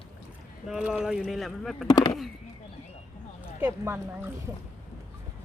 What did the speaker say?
นอนรอเราอยู่นี่แหละมันไม่ไปไหน เก็บมันนะ